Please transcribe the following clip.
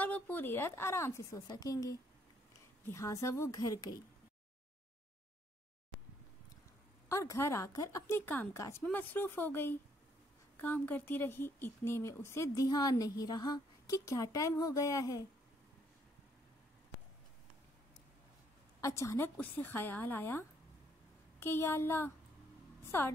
और वो पूरी रात आराम से सो सकेंगे। लिहाजा वो घर गई और घर आकर अपने कामकाज में मसरूफ़ हो गई। काम करती रही। इतने में उसे ध्यान नहीं रहा कि क्या टाइम हो गया है। अचानक उसे ख्याल आया कि या अल्लाह, साढ़े